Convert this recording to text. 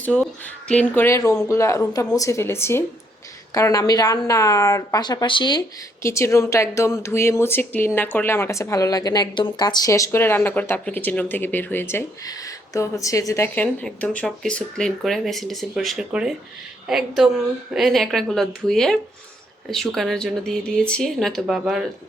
Clean করে রুমটা মুছে ফেলেছি, কারণ আমি রান্নার পাশাপাশি কিচেন রুমটা একদম ধুয়ে মুছে ক্লিন না করলে আমার কাছে ভালো লাগে না। একদম কাজ শেষ করে রান্না করে তারপর কিচেন রুম থেকে বের হয়ে যাই। তো হচ্ছে যে দেখেন একদম সব কিছু ক্লিন করে মেশিন টেশিন পরিষ্কার করে একদম ন্যাকড়াগুলো ধুয়ে শুকানোর জন্য দিয়ে দিয়েছি, নয়তো বাবার।